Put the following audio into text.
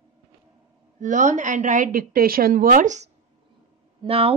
Learn and write dictation words. Now.